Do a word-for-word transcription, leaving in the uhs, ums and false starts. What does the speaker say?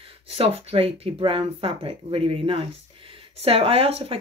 Soft, drapey brown fabric, really, really nice. So I asked if I